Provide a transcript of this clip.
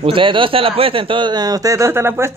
Ustedes dos están la apuesta, entonces, ustedes dos están la apuesta.